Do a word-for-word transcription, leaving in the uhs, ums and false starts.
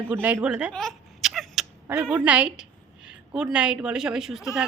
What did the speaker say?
Good night বলে দে, বলে good night, good night বলে। সবাই সুস্থ থাক।